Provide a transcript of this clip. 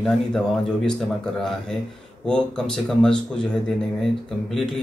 यूनानी दवा जो भी इस्तेमाल कर रहा है वो कम से कम मर्ज़ को जो है देने में कम्प्लीटली।